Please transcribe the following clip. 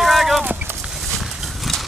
Drag him.